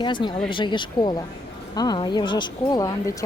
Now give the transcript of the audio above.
Але вже є школа. А, є вже школа, дитяча.